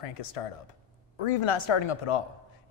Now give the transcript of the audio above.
Crank a startup, or even not starting up at all.